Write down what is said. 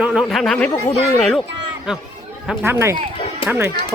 น้องทำให้พวกครูดูหน่อยลูก เอาทำหน่อย ทำหน่อย